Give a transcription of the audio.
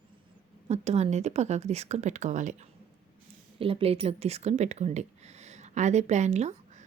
మొత్తం అనేది పక్కకు తీసుకొని పెట్టుకోవాలి. ఇలా ప్లేట్లోకి తీసుకొని పెట్టుకోండి. అదే ప్యాన్లో.